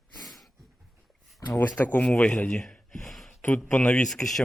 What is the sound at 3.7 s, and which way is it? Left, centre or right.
Speech, centre.